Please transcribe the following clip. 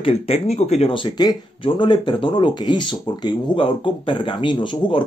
Que el técnico, que yo no sé qué, yo no le perdono lo que hizo, porque un jugador con pergaminos, un jugador